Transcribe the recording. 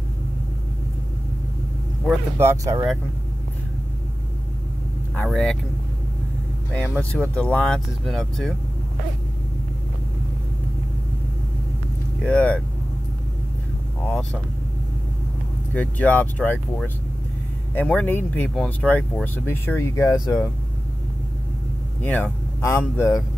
Worth the bucks, I reckon. I reckon. Man, let's see what the Alliance has been up to. Good. Awesome. Good job, Strike Force. And we're needing people on Strike Force, so be sure you guys, you know, I'm the